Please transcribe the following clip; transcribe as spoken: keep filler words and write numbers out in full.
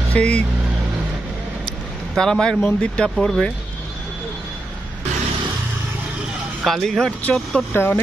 সেই তারা মায়ের মন্দিরটা পড়বে। কালীঘাট চত্বরটা অনেক।